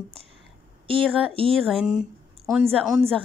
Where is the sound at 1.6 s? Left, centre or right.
Centre.